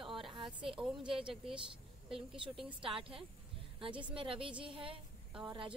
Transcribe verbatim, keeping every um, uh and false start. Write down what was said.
और आज से ओम जय जगदीश फिल्म की शूटिंग स्टार्ट है, जिसमें रवि जी है और राजू।